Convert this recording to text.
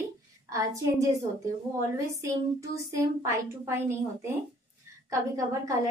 Changes होते हैं, वो always same to same pi to pi नहीं होते हैं, कभी कभार कलर।